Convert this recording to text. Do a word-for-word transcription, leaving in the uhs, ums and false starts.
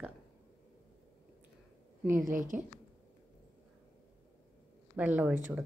ഇനി ഇതിലേക്ക് വെള്ളം ഒഴിച്ചു കൊടുക്കാം.